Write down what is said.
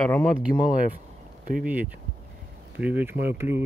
Аромат Гималаев. Привет. Привет, мою плюс.